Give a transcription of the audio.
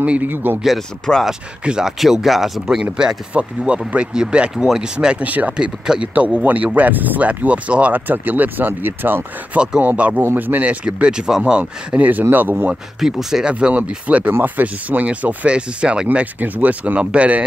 Meter, you gon' get a surprise, cause I kill guys. I'm bringing it back to fucking you up and breaking your back. You wanna get smacked and shit, I paper cut your throat with one of your raps and slap you up so hard I tuck your lips under your tongue. Fuck on by rumors, man, ask your bitch if I'm hung. And here's another one. People say that villain be flipping. My fist is swinging so fast it sound like Mexicans whistling. I'm better.